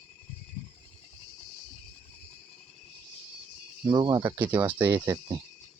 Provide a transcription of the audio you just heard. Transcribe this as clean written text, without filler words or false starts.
बघू आता किती वाजता येतात ते.